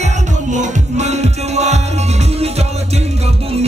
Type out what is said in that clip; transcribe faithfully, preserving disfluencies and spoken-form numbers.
Man.